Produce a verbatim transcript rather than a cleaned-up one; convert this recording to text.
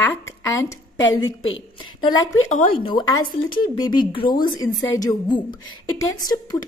Back and pelvic pain. Now, like we all know, as the little baby grows inside your womb, it tends to put